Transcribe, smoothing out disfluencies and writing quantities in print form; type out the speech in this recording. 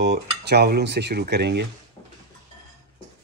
तो चावलों से शुरू करेंगे।